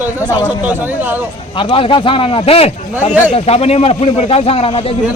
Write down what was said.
अरे आज काय सांगणार ना तर का पण मला पुढे पुढे काय सांगणार ना?